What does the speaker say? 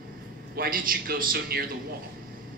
Why did you go so near the wall?